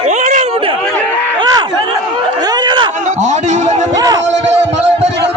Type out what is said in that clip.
ആടിയുലഞ്ഞ തിരമാലകളെ മണൽത്തരികൾ.